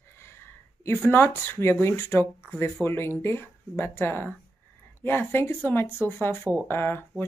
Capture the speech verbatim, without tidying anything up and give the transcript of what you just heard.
If not, we are going to talk the following day. But uh, yeah, thank you so much so far for uh, watching.